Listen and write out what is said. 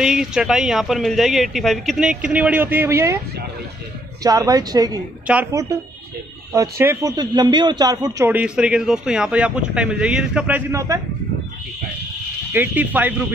ये चटाई यहाँ पर मिल जाएगी 85। कितनी बड़ी होती है भैया ये? 4 बाई 6 की, 4 फुट और 6 फुट लंबी और 4 फुट चौड़ी। इस तरीके से दोस्तों यहाँ पर आपको चटाई मिल जाएगी। इसका प्राइस कितना होता है? 85 रुपीज़।